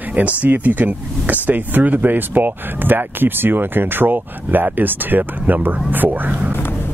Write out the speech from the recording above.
and see if you can stay through the baseball. That keeps you in control. That is tip number 4.